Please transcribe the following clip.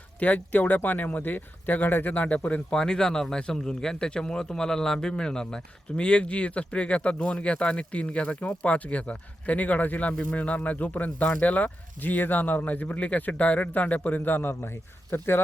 त्या तेवढ्या पाण्यामध्ये त्या घड्याच्या दांड्यापर्यंत पाणी जाणार नाही, समजून घ्या. आणि त्याच्यामुळं तुम्हाला लांबी मिळणार नाही. तुम्ही एक जीएचा स्प्रे घेता, दोन घेता आणि तीन घेता किंवा पाच घेता, त्यांनी घडाची लांबी मिळणार नाही. जोपर्यंत दांड्याला जीए जाणार नाही, gibberellic acid direct दांड्यापर्यंत जाणार नाही, तर त्याला.